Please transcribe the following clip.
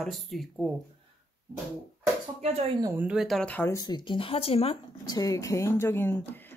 다를 수도 있고 뭐 섞여져 있는 온도에 따라 다를 수 있긴 하지만 제 개인적인